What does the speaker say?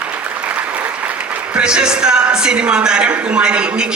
പ്രശസ്ത സിനിമാ താരം കുമാരി.